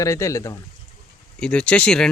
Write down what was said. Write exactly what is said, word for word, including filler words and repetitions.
అయితే వెళ్దాం. ఇది వచ్చేసి రెండు.